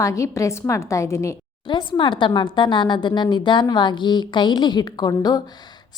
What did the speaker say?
ಆಗಿ ಪ್ರೆಸ್ ಮಾಡ್ತಾ ಇದ್ದೀನಿ. ಪ್ರೆಸ್ ಮಾಡ್ತಾ ಮಾಡ್ತಾ ನಾನು ಅದನ್ನು ನಿಧಾನವಾಗಿ ಕೈಲಿ ಹಿಡ್ಕೊಂಡು.